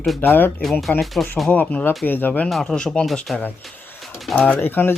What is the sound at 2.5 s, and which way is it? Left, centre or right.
Speech, centre.